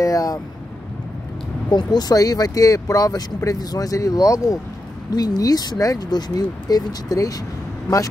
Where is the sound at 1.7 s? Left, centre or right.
Left.